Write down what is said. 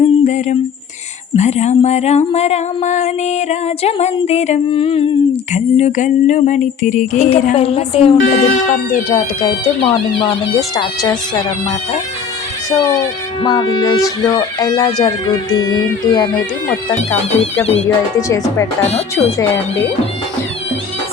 సుందరం రామ రామ రామ అనే రాజమందిరం గల్లు గల్లుమని తిరిగే ఇంకా పెళ్ళంటే ఏముంటుంది, పందిరాటకైతే మార్నింగ్ మార్నింగే స్టార్ట్ చేస్తారనమాట. సో మా విలేజ్లో ఎలా జరుగుద్ది ఏంటి అనేది మొత్తం కంప్లీట్గా వీడియో అయితే చేసి పెట్టాను, చూసేయండి.